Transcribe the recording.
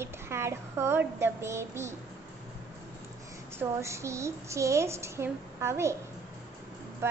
It had hurt the baby. So she chased him away.